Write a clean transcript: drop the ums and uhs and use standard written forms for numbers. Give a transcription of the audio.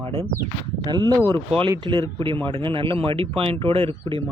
மாடு நல்ல ஒரு குவாலிட்டியில் இருக்கக்கூடிய மாடுங்க. நல்ல மடி பாயிண்ட்டோடு இருக்கக்கூடிய.